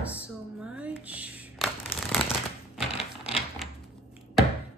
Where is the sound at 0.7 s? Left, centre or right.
Centre.